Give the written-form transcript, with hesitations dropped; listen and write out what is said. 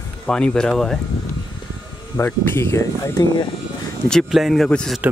पानी भरा हुआ है, बट ठीक है। I think ये जिप लाइन का कुछ सिस्टम।